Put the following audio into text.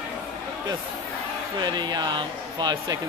Just 35 seconds.